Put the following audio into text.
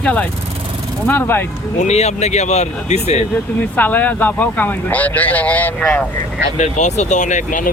চালাই, ওনার বাইক। উনি আপনাকে আবার দিছে যে তুমি চালায়া যা পাও কামাই করে। আপনার বসও তো অনেক মানুষ।